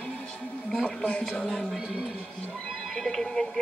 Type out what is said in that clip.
Bald blieb ich allein mit den Toten.